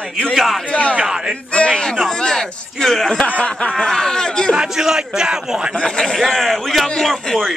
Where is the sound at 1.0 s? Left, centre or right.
Centre.